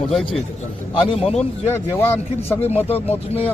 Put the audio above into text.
मोजायची आणि म्हणून जेव्हा आणखी सगळी मतं मोजणी.